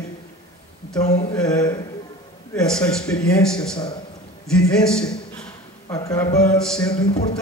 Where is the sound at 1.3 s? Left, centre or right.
Centre.